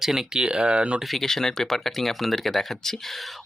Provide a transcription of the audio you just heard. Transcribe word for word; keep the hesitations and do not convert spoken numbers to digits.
একটি নোটিফিকেশনের paper cutting আপনাদেরকে দেখাচ্ছি।